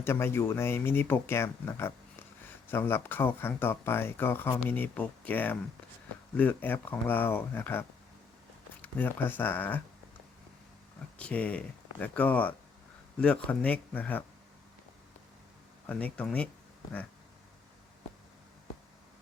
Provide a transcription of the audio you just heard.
จะมาอยู่ในมินิโปรแกรมนะครับ สำหรับเข้าครั้งต่อไปก็เข้ามินิโปรแกรม เลือกแอปของเรานะครับ เลือกภาษา โอเค แล้วก็ เลือก Connect นะครับ Connect ตรงนี้นะ